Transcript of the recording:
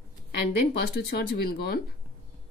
and then positive charge will go on.